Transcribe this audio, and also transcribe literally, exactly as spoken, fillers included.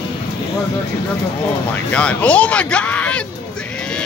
Oh my god. Oh my god!